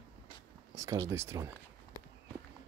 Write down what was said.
Z każdej strony.